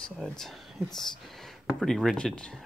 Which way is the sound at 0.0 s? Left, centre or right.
Centre.